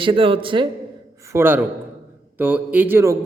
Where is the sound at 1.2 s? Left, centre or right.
Centre.